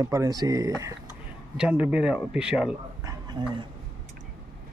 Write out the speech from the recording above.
Pa rin si John Rivera Official. Ayan.